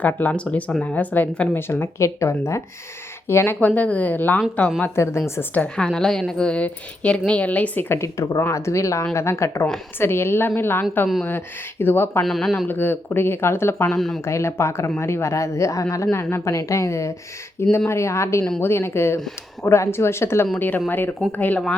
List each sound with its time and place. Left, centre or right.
0.0 s speech: left
5.0 s speech: left
5.4 s speech: left
5.7 s speech: centre
7.9 s speech: left
12.2 s speech: centre
12.6 s speech: left
16.1 s speech: left
16.5 s speech: left
20.6 s speech: left